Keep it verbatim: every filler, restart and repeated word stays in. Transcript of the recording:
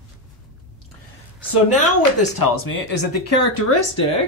So now what this tells me is that the characteristic